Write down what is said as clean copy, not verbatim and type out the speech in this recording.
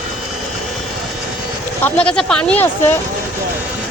আপনার কাছে পানি আছে?